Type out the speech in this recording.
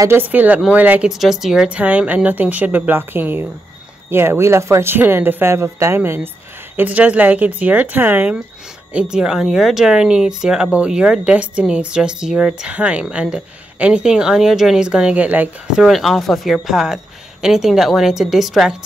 I just feel that more like it's just your time and nothing should be blocking you. Yeah, Wheel of Fortune and the Five of Diamonds. It's just like it's your time. It's you're on your journey. It's your about your destiny. It's just your time. And anything on your journey is going to get like thrown off of your path. Anything that wanted to distract